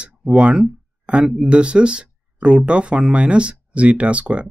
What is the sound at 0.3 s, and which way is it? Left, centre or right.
Speech, right.